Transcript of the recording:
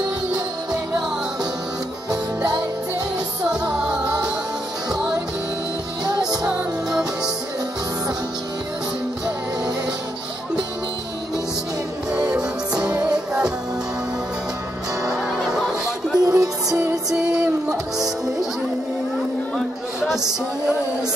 Türlü belamı derde salan var bir yaşanmamıştı sanki yüzümde, benim içimde bir tek alan. Biriktirdim aşkları hiçe.